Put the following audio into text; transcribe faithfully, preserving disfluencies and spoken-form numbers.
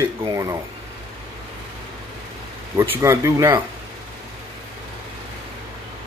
Going on. What you gonna do now?